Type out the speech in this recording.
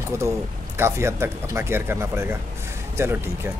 को तो काफ़ी हद तक अपना केयर करना पड़ेगा। चलो ठीक है।